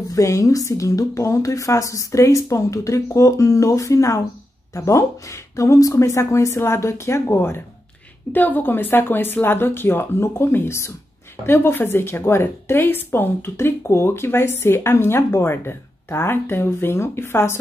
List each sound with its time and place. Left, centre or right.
0.1 s a woman's voice: left